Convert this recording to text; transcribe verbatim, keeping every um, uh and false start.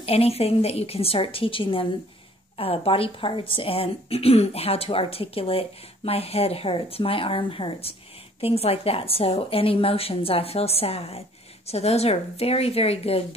Anything that you can start teaching them, uh, body parts and how to articulate, my head hurts, my arm hurts, things like that. So, and emotions, I feel sad. So those are very, very good.